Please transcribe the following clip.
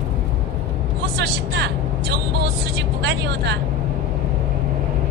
호솔 시타 정보 수집 구간이오다.